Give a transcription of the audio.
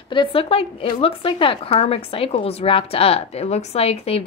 But it looks like that karmic cycle is wrapped up. It looks like they've